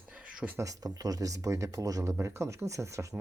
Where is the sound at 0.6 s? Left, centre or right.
Right.